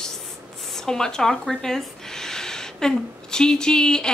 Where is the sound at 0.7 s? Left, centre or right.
Centre.